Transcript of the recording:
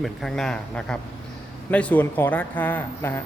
เหมือนข้างหน้านะครับ ในส่วนของราคานะฮะ